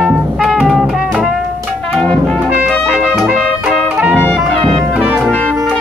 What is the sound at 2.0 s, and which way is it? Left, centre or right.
Brass instrument, centre.